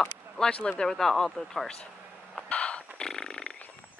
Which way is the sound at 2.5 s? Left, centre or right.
Left.